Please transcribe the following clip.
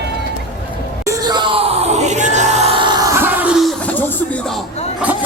하나님이 하셨습니다.